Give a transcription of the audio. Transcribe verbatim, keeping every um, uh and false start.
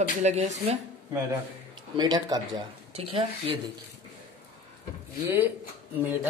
कब्जे लगे हैं इसमें? मेढक। मेढक कब्जा, ठीक है। ये देखिए, ये मेढक।